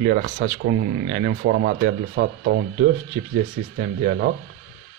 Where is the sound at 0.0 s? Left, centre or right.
Right.